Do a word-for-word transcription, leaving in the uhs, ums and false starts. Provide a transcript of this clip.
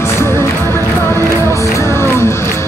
Everybody else down.